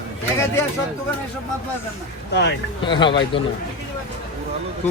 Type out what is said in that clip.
টাকা দিয়ে সব দোকানে সব মাল পাবেন না। তাই? ভাই তো না।